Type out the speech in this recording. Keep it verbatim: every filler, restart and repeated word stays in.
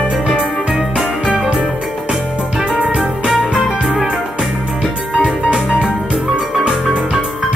(no speech)